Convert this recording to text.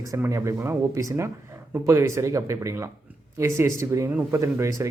Extend பண்ணி apply பண்ணலாம். ஓபிசினா 30 வயசு வரைக்கும் அப்ளை பண்ணிக்கலாம். எஸ்சி எஸ்டி பிரிவுனா 32 வயசு வரைக்கும்.